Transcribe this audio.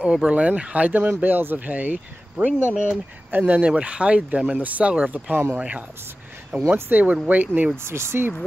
Oberlin, hide them in bales of hay, bring them in, and then they would hide them in the cellar of the Pomeroy house. And once they would wait and they would receive